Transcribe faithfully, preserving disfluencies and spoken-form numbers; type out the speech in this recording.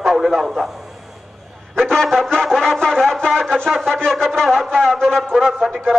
पावलेला होता. मित्र, बदला कोणाचा घ्यायचा आहे, कशासाठी एकत्र व्हायचं आहे, आंदोलन कोणासाठी करायचं?